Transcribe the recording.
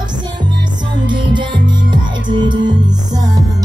숨기라는 말들은 있어.